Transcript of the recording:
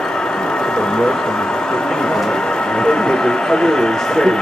A bit of milk and anything. They could be ugly as sin.